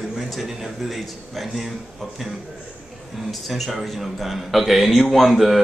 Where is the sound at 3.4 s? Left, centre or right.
Centre.